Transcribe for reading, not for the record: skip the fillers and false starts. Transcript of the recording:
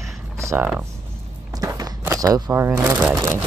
So far in our buggy.